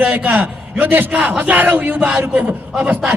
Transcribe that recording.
रहेका यो देशका हजारौं युवाहरूको अवस्था।